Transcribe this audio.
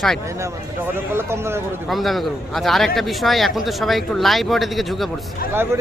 60। এই না, যোগাযোগ করলে কম দামে করে দিব। কম দামে করবো। আচ্ছা, আর একটা বিষয়, এখন তো সবাই একটু লাইভ ওয়েটের দিকে ঝুঁকে পড়ছে। লাইব্রেরি।